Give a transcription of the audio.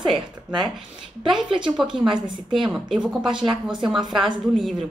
Certo, né? Para refletir um pouquinho mais nesse tema, eu vou compartilhar com você uma frase do livro.